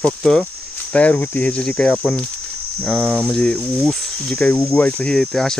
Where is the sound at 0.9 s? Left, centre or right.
Left.